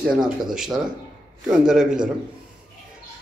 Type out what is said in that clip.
İsteyen arkadaşlara gönderebilirim.